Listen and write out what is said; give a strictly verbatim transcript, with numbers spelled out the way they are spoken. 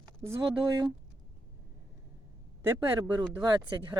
з водою. Тепер беру двадцять грамів.